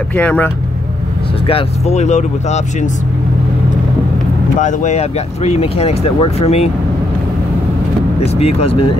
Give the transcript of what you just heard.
Camera. So it's got it fully loaded with options. And by the way, I've got 3 mechanics that work for me. This vehicle has been